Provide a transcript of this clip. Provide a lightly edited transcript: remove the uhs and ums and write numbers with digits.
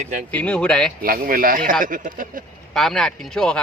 ฝีมือผู้ใด หลังเวลา นี่ครับ ปาอำนาจกินโชว์ครับ